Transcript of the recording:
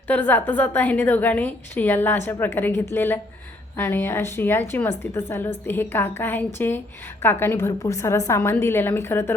तर जाता जाता ह्यांनी दोघांनी श्रियाला अशा प्रकारे घेतलेलं आणि श्रियाची मस्ती तर चालू असते. हे काका ह्यांचे, काकांनी भरपूर सारा सामान दिलेला. मी खरं तर.